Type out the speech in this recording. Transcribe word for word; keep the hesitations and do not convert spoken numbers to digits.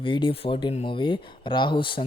V D fourteen movie Rahu.